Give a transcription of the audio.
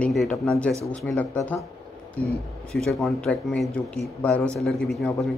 Rate अपना जैसे उसमें लगता था फ्यूचर कॉन्ट्रैक्ट में, जो कि बायर और सेलर के बीच में आपस में।